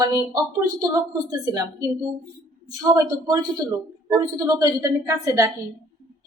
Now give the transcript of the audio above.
মানে অপরিচিত লোক খুঁজতেছিলাম, কিন্তু সবাই তো পরিচিত লোক। পরিচিত লোকের যদি আমি কাছে ডাকি।